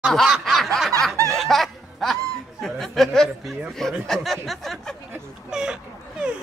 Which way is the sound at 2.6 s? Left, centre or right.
Centre.